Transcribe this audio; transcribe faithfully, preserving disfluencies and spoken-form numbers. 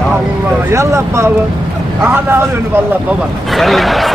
Allah yallah baba. Aha ne arıyorsun vallahi baba.